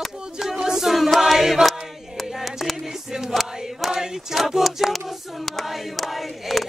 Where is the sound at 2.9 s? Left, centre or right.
Centre.